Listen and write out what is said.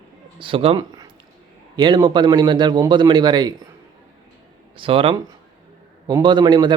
சுகம். 7:30 மணி முதல் 9 மணி வரை சோரம். 9 மணி முதல்.